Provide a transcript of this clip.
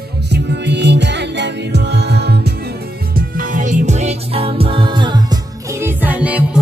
Kimulinga ndabirwamu alimu ekyama kkiriza ne.